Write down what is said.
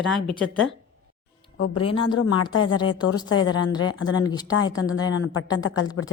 ಚೆನ್ನಾಗಿ ಬಿಚ್ಚುತ್ತೆ. ಒಬ್ರು ಏನಾದರೂ ಮಾಡ್ತಾ ಇದ್ದಾರೆ, ತೋರಿಸ್ತಾ ಇದ್ದಾರೆ ಅಂದರೆ ಅದು ನನಗೆ ಇಷ್ಟ ಆಯಿತು ಅಂತಂದರೆ ನಾನು ಪಟ್ಟಂತ ಕಲ್ತ್ಬಿಡ್ತೀನಿ.